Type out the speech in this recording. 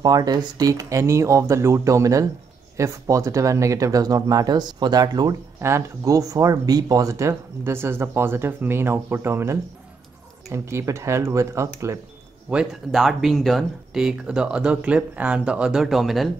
Part is take any of the load terminal, if positive and negative does not matters for that load, and go for B positive. This is the positive main output terminal, and keep it held with a clip. With that being done, take the other clip and the other terminal.